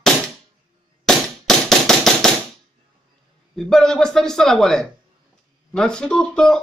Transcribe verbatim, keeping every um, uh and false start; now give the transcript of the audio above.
Il bello di questa pistola qual è? Innanzitutto